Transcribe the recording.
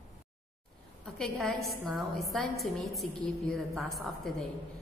Okay guys, now it's time to me to give you the task of the day.